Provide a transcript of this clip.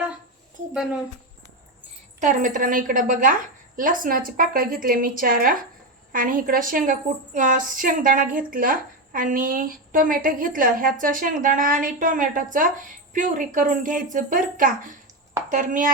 बनवून. तर मित्रांनो, इकडं बघा, लसणाचे पाकळ्या घेतले मी चार आणि इकडं शेंगदाणा घेतलं आणि टोमॅटो घेतलं. ह्याचं शेंगदाणा आणि टोमॅटोचं प्युरी करून घ्यायचं बरं का. तर मी.